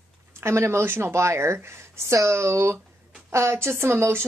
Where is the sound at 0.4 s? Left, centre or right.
Right.